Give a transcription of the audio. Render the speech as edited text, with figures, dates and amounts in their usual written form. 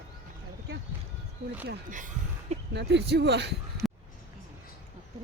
കുളിക്കാം, എന്നാ തിരിച്ചു പോവാ.